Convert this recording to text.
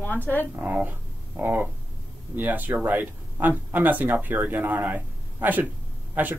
Wanted. Oh, yes, you're right. I'm messing up here again, aren't I? I should.